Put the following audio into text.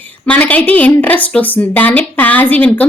మనకైతే ఇంట్రెస్ట్ వస్తుంది. దాన్ని ప్యాసివ్ ఇన్కమ్.